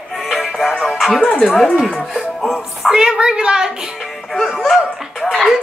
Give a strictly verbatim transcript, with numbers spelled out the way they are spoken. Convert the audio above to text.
You about to lose. See, Bree be like, Look, look.